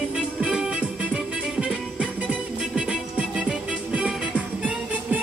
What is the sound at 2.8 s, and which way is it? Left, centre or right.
Music, centre.